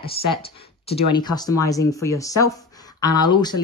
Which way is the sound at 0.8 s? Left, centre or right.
Centre.